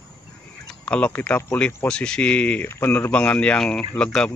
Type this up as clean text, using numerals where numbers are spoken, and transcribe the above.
Kalau kita pilih posisi penerbangan yang lega.